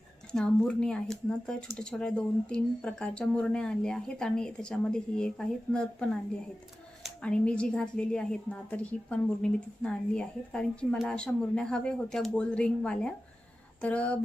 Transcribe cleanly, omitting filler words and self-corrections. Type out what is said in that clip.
मुरणी आहेत ना, तर छोट्या छोट्या 2-3 प्रकारच्या मुरण्या आणल्या आहेत आणि त्याच्यामध्ये ही एक आहेत नथ पण आणली आहेत. आणि मी जी घातलेली आहेत ना, तर ही पण मुरणी मी तिथनं आणली आहेत, कारण की मला अशा मुरण्या हव्या होत्या गोल रिंगवाल्या. तर.